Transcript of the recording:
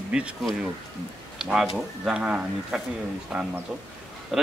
बिचको यो भाग हो जहाँ हामी ठ्याक्कै यो स्थानमा छौँ। र।